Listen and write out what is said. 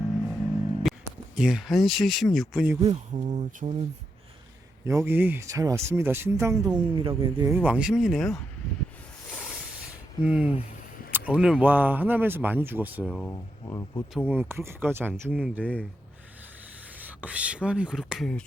예, 1시 16분이고요. 저는 여기 잘 왔습니다. 신당동이라고 했는데 여기 왕십리네요. 오늘 와 하남에서 많이 죽었어요. 보통은 그렇게까지 안 죽는데 그 시간이 그렇게.